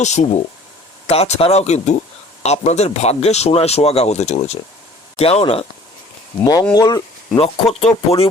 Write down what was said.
শুভ, তাছাড়াও কিন্তু আপনাদের ভাগ্যে সোনায় সোহাগা হতে চলেছে। কেননা মঙ্গল নক্ষত্র।